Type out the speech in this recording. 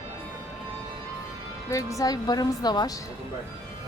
Böyle güzel bir barımız da var.